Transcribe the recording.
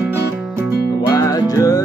Why